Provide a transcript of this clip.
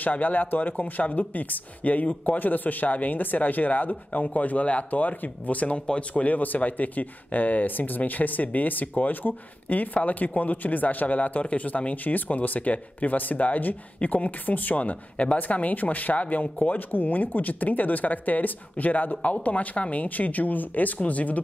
Chave aleatória como chave do Pix. E aí o código da sua chave ainda será gerado, é um código aleatório que você não pode escolher, você vai ter que simplesmente receber esse código. E fala que quando utilizar a chave aleatória, que é justamente isso, quando você quer privacidade, e como que funciona. É basicamente uma chave, é um código único de 32 caracteres gerado automaticamente de uso exclusivo do